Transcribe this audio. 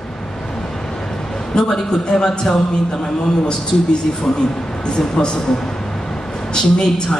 Nobody could ever tell me that my mommy was too busy for me. It's impossible. She made time.